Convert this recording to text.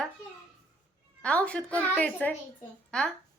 औषध कोण प्यायचंय? हा.